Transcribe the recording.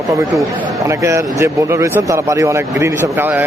Tomato অনেকের যে বোনরা রয়েছেন তারা বাড়ি অনেক গ্রিন হিসাবে।